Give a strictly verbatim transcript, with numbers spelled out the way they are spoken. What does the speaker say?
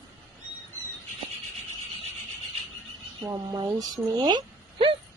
বদমাইশ মেয়ে।